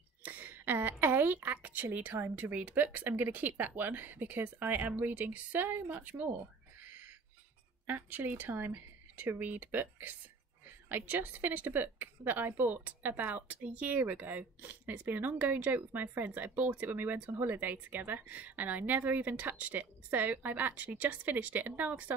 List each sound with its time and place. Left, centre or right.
0.2 s a sound: right
2.3 s a woman's voice: right
7.8 s a woman's voice: right